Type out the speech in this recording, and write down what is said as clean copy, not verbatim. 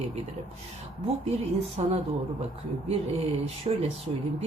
Diyebilirim. Bu bir insana doğru bakıyor. Bir şöyle söyleyeyim. Bir